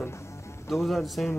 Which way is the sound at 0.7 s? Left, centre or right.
Centre.